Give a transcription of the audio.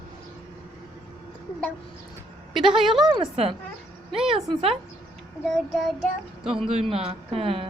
Bir daha yalar mısın? Ne yiyorsun sen? Dondurma. He.